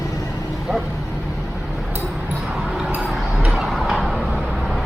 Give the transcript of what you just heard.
Tak.